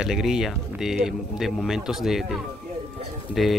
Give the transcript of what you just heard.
Alegría, de momentos de